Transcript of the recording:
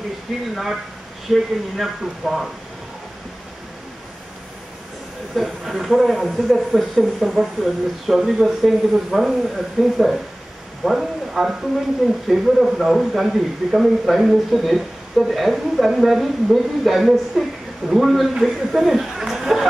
Is still not shaken enough to fall. Sir, before I answer that question, from what Mr. Chaudhary was saying, there was one thing, sir. One argument in favor of Rahul Gandhi becoming Prime Minister is that as he is unmarried, maybe dynastic rule will be finished.